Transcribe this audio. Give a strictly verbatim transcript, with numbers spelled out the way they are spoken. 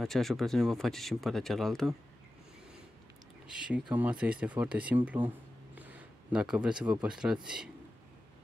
Aceeași operațiune vom face și în partea cealaltă. Și cam asta este foarte simplu. Dacă vreți să vă păstrați.